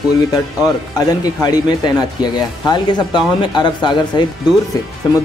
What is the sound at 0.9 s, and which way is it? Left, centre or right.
Speech, centre.